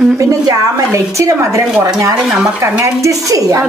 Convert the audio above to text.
പിന്നെ ജാമല്ലേ, ഇച്ചിരി മധുരം കുറഞ്ഞാലും നമുക്ക് അങ്ങ് അഡ്ജസ്റ്റ് ചെയ്യാം.